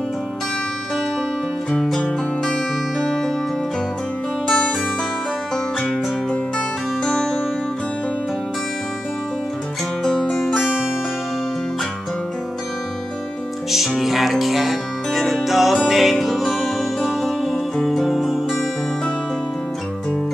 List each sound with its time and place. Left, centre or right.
2.0 s music: centre
4.5 s music: centre
7.1 s music: centre
10.0 s music: centre
13.7 s music: centre